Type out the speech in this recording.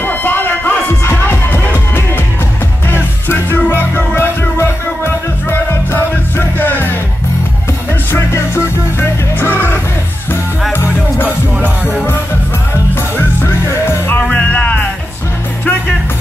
Father Cross is down with me. It's tricky, rock around you, rock around, it's right on time, it's tricky. It's tricky, tricky, tricky, tricky. I have no idea what's going on right now. It's tricky. I realize. Tricky.